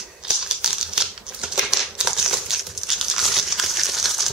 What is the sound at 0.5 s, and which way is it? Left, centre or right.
Crumpling, centre.